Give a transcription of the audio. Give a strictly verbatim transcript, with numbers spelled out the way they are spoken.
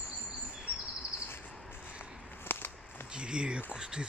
Деревья, кусты.